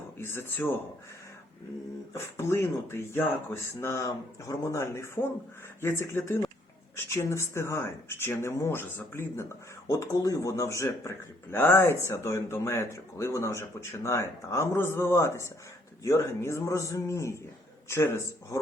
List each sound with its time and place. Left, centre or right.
0.2 s speech: left
2.1 s speech: left
9.9 s speech: left